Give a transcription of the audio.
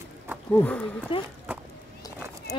Видите?